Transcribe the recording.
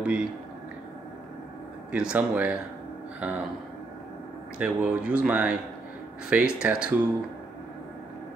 Be in somewhere. They will use my face tattoo.